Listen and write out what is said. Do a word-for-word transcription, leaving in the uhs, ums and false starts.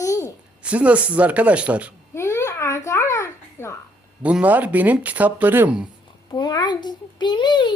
Siz nasılsınız arkadaşlar? Arkadaşlar. Bunlar benim kitaplarım. Bunlar benim.